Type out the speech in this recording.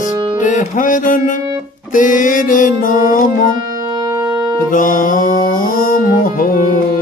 हरन तेरे नाम राम हो।